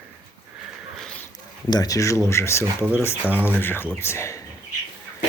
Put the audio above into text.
Да, тяжело вже, все, повиростали вже хлопці.